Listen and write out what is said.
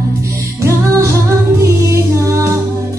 Nga hang ding a.